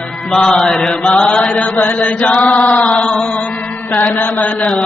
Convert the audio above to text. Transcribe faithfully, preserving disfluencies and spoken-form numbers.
बार बार बल जाऊं तन मन।